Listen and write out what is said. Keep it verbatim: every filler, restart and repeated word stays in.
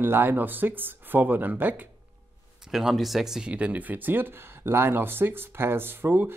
Line of Six, forward and back. Dann haben die sechs sich identifiziert. Line of Six, pass through.